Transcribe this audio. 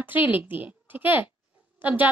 3 लिख दिए, ठीक है। तब।